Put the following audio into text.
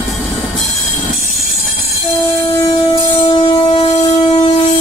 (no speech)